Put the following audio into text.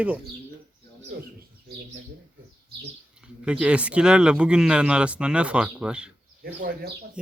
Peki eskilerle bugünlerin arasında ne fark var?